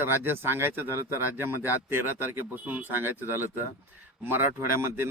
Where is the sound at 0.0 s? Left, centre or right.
Right.